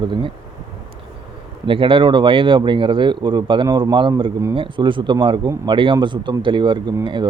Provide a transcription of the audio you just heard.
வருதுங்க. இந்த கிடாரியோட வயது அப்படிங்கிறது ஒரு 11 மாதம் இருக்குங்க. சுழி சுத்தமாக இருக்கும். மடிகாம்பு சுத்தம் தெளிவாக இருக்குங்க. இது.